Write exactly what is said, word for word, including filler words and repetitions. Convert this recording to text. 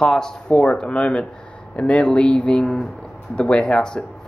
Past four at the moment, and they're leaving the warehouse at